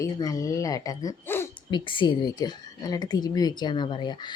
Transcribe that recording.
ഇത് നല്ലതായിട്ടങ്ങ് മിക്സ് ചെയ്ത് വെക്കുക. നല്ലതായിട്ട് തിരുമ്മി വെക്കുക എന്നാണ് പറയുക.